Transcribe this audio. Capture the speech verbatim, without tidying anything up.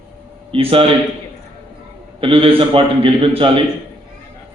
ఈసారి తెలుగుదేశం పార్టీని గెలిపించాలి.